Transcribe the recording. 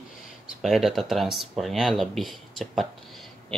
supaya data transfernya lebih cepat.